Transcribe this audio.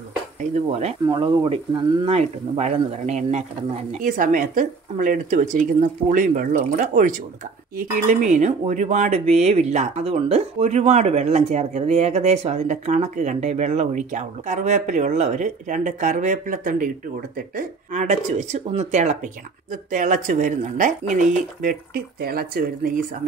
ഇതുപോലെ മുളക് പൊടി നന്നായിട്ടൊന്ന് വഴന്ന് വരണം എണ്ണ കിടന്ന് തന്നെ. ഈ സമയത്ത് നമ്മൾ എടുത്തു വെച്ചിരിക്കുന്ന പുളിയും വെള്ളവും കൂടെ ഒഴിച്ചു കൊടുക്കാം. ഈ കിളിമീൻ ഒരുപാട് വേവില്ല, അതുകൊണ്ട് ഒരുപാട് വെള്ളം ചേർക്കരുത്. ഏകദേശം അതിന്റെ കണക്ക് കണ്ടേ വെള്ളം ഒഴിക്കാവുള്ളൂ. കറിവേപ്പിലയുള്ളവർ 2 കറിവേപ്പിലത്തണ്ട് ഇട്ട് കൊടുത്തിട്ട് അടച്ചു വെച്ച് ഒന്ന് തിളപ്പിക്കണം. ഇത് തിളച്ച് വരുന്നുണ്ട്. ഇങ്ങനെ ഈ വെട്ടി തിളച്ച് വരുന്ന ഈ സമയം.